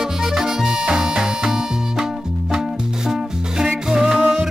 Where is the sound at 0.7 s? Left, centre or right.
Right.